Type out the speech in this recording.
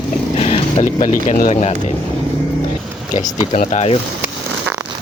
Balik-balikan na lang natin. Guys, dito na tayo.